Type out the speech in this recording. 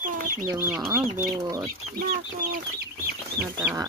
Hindi maabot. Bakit? Mataas.